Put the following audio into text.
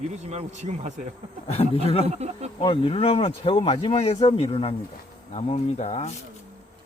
미루지 말고 지금 하세요. 미루나무, 오늘 미루나무는 최고 마지막에서 미루나입니다. 나무입니다.